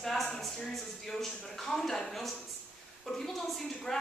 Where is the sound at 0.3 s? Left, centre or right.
Centre.